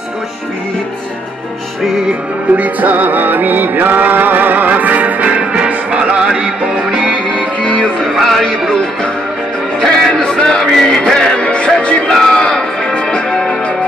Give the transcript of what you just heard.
Świt szli ulicami miast, spalali pomniki, rwali bruk. Ten z nami, ten przeciw nam.